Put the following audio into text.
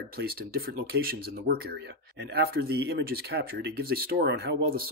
Placed in different locations in the work area, and after the image is captured, it gives a store on how well the